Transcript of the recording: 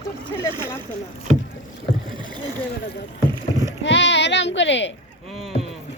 ছেলে চালাচ্ছে না। এই যে বেটা। হ্যাঁ, এরম করে। হুম।